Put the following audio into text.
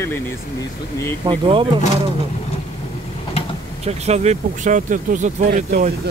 Ili nisu, nije Pa dobro, naravno. Čekaj, sad vi pokušavate da tu zatvorite ovaj.